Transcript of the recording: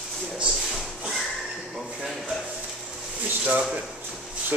Yes. Okay. Stop it. So.